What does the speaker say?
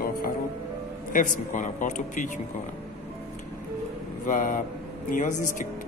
آخر رو حفظ می‌کنم، کارت رو pick می‌کنم و نیاز نیست که.